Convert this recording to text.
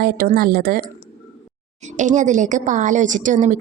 ഏറ്റവും നല്ലത്. ഇനി അതിലേക്ക് പാലൊഴിച്ചിട്ട് ഒന്ന്